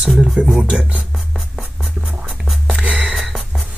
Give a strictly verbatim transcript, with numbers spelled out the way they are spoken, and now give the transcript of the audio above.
A little bit more depth.